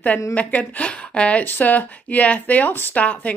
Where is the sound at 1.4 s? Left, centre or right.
Left.